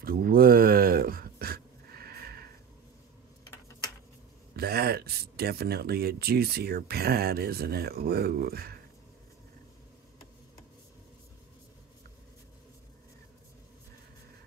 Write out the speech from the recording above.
Whoa. That's definitely a juicier pad, isn't it? Whoa.